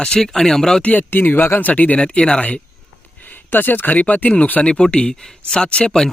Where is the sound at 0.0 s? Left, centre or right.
Centre.